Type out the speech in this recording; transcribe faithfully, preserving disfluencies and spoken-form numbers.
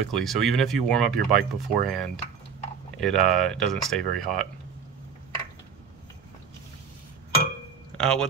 Quickly, so even if you warm up your bike beforehand, it uh, doesn't stay very hot. Uh, what